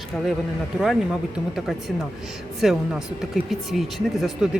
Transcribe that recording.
Але вони натуральні, мабуть, тому така ціна. Це у нас такий підсвічник за 190.